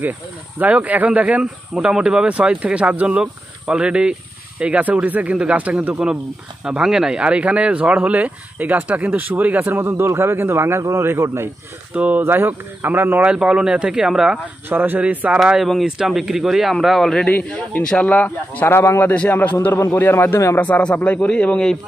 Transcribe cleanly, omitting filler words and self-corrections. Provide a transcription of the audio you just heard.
যাই হোক, এখন দেখেন মোটামুটিভাবে 6 থেকে 7 জন লোক অলরেডি এই গাছে উঠেছে, কিন্তু গাছটা কিন্তু কোনো ভাঙে নাই। আর এখানে ঝড় হলে এই গাছটা কিন্তু সুপারি গাছের মতন দোল খাবে, কিন্তু ভাঙার কোনো রেকর্ড নাই। তো যাই হোক, আমরা নড়াইল পাওলোনিয়া থেকে আমরা সরাসরি চারা এবং স্টাম্প বিক্রি করি। আমরা অলরেডি ইনশাল্লাহ সারা বাংলাদেশে আমরা সুন্দরবন কোরিয়ার মাধ্যমে আমরা চারা সাপ্লাই করি এবং এই